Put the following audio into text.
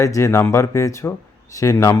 যে নাম্বার পেয়েছো সেই নাম্বার।